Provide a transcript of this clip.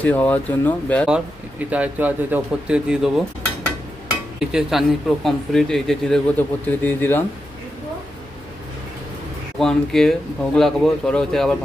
হওয়ার জন্য। ব্যাস, এটা একটু আছে, এটা ওপর থেকে দিয়ে দেবো। নিচে চাটনি পুরো কমপ্লিট। এই যে জিলেগুলো ওপর থেকে দিয়ে দিলাম। ভগবানকে ভোগ লাগাবো। চলো হচ্ছে আবার।